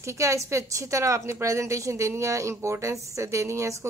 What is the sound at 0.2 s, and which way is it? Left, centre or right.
A woman's voice, right.